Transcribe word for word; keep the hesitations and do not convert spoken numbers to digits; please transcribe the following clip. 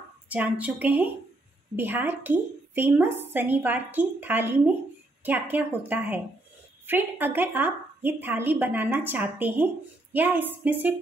जान चुके हैं बिहार की फेमस शनिवार की थाली में क्या क्या होता है। फ्रेंड, अगर आप ये थाली बनाना चाहते हैं या इसमें से।